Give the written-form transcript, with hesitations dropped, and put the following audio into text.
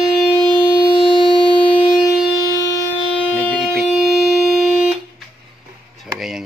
Medyo ipit. So, ganyan.